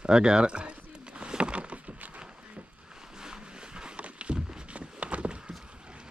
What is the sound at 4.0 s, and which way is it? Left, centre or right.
Walk, right.